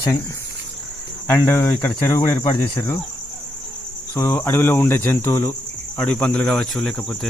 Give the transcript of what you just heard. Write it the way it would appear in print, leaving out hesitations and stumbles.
And ఇక్కడ చెరువు కూడా ఏర్పాటు చేశారు. సో అడవిలో ఉండే జంతువులు, అడవి పందులు కావచ్చు, లేకపోతే.